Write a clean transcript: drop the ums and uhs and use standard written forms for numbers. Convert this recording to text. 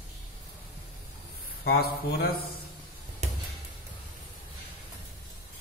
Phosphorus.